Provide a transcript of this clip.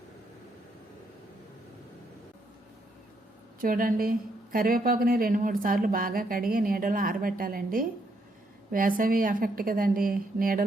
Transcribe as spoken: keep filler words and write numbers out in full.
చూడండి, కరివేపాకుని రెండు మూడు సార్లు బాగా కడిగి నీడలో ఆరబెట్టాలండి. వేసవి ఎఫెక్ట్ కదండి, నీడలో.